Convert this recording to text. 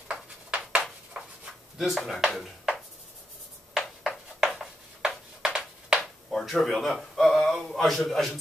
Disconnected or trivial. Now, I should